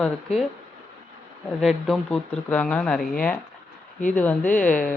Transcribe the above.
இருக்குது. ரெட்டும் பூத்துருக்குறாங்க நிறைய. இது வந்து.